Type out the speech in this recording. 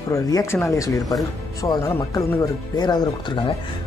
ஒரு ரியாக்ஷனாலேயே சொல்லியிருப்பார். ஸோ அதனால் மக்கள் வந்து ஒரு பேராதரவு கொடுத்துருக்காங்க.